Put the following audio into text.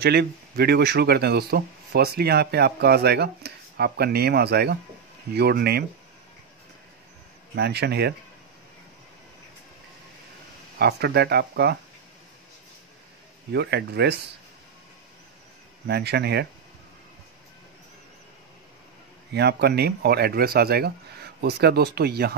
चलिए वीडियो को शुरू करते हैं दोस्तों। फर्स्टली यहाँ पे आपका आ जाएगा, आपका नेम आ जाएगा, your name mention here. After that आपका your address mention here, यहाँ आपका नेम और एड्रेस आ जाएगा। उसका दोस्तों यहाँ।